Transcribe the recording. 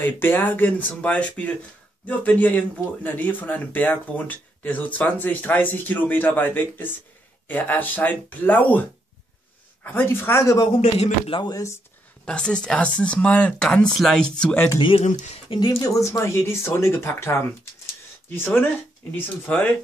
Bei Bergen zum Beispiel, ja, wenn ihr irgendwo in der Nähe von einem Berg wohnt, der so 20, 30 Kilometer weit weg ist, er erscheint blau. Aber die Frage, warum der Himmel blau ist, das ist erstens mal ganz leicht zu erklären, indem wir uns mal hier die Sonne gepackt haben. Die Sonne in diesem Fall.